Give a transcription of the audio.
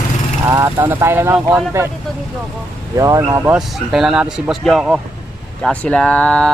At taon na tayo lang ng konti. Dito ni Joko. Yon mga boss, hintayin lang natin si Boss Joko. Tsaka sila.